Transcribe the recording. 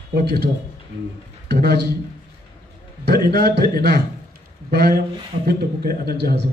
Ok, to. To na ji. Da ina da ina bayan abin da kuka yi a nan jihar Zamfara?